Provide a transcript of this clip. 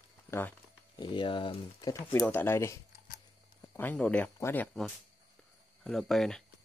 Rồi thì kết thúc video tại đây đi. Quá đồ đẹp, quá đẹp luôn. LP này.